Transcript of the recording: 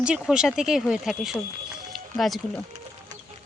সবজির খোসা থেকেই হয়ে থাকে সব গাছগুলো।